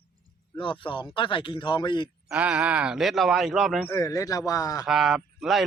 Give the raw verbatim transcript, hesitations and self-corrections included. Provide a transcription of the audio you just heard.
รอบสองก็ใส่กิ่งทองไปอีก อ่าอ่าเลดลาวาอีกรอบหนึ่ง เออเลดลาวา ครับไล่